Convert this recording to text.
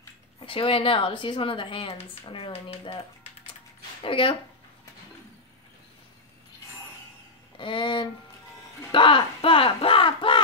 Actually, wait, no, I'll just use one of the hands. I don't really need that. There we go. And bah, bah, bah, bah.